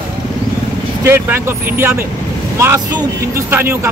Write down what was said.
State bank of India में मासूम हिंदुस्तानियों का।